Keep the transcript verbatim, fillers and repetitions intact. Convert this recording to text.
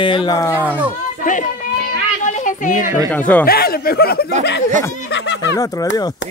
La... Lo alcanzó. ¡Eh, le pegó el otro! El otro le dio.